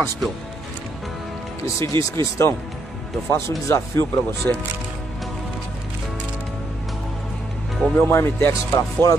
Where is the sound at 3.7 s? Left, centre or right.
Left.